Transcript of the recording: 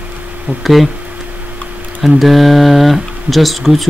Okay, and just go to.